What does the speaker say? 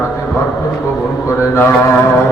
হাতে ভরপুর কবুল করে নাও।